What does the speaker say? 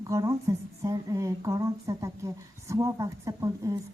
Gorące takie słowa chcę.